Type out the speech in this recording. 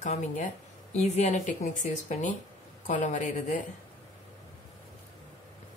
காமிங்க. ஈஸியான techniques use பண்ணி கோலம் வரைகிறது.